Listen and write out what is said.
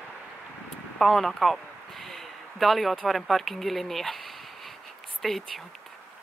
Pa ono kao, da li je otvoren parking ili nije. Stay tuned.